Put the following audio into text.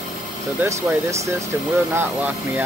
So this way, this system will not lock me